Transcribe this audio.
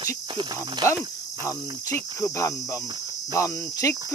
चिक भम बम भम चिक भम बम भम चिक।